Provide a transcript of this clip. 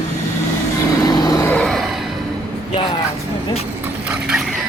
야, 좋은데?